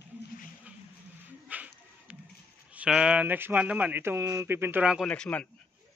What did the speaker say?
Sa next month naman, itong pipinturahan ko next month.